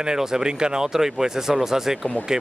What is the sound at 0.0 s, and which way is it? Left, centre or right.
Speech, centre.